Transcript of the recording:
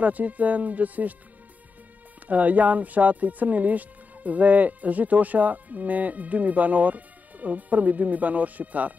Paraqiten gjithsesi janë fshati Cërnilisht dhe Zhitosha me 2000 banorë, përmbi 2000 banorë shqiptarë.